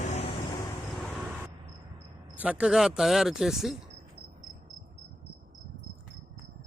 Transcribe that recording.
చక్కగా తయారు చేసి.